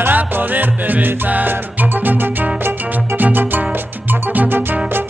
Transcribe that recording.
Para poderte besar.